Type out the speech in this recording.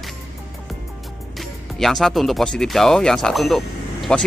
Yang satu untuk positif jauh, yang satu untuk positif.